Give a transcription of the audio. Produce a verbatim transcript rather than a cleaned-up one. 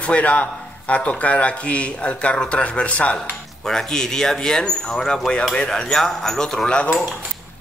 Fuera a tocar aquí al carro transversal. Por aquí iría bien. Ahora voy a ver allá, al otro lado.